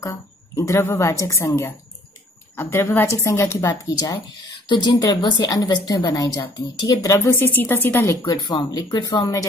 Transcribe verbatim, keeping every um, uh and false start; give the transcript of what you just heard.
का द्रव्यवाचक संज्ञा। अब द्रव्यवाचक संज्ञा की बात की जाए तो जिन द्रव्यों से अन्य वस्तुएं बनाई जाती हैं, ठीक है, द्रव्य से सीधा सीधा liquid form, liquid form में।